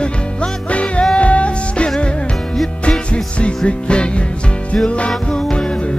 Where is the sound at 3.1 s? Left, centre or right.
Left.